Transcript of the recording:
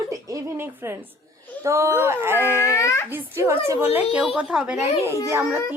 Evening friends. তো বৃষ্টি হচ্ছে বলে কেউ কোথাও বেরায়নি। এই যে আমরা।